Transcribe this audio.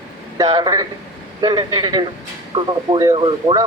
அருகில் இருக்கக்கூடியவர்கள் கூட.